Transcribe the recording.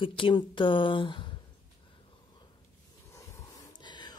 Каким-то.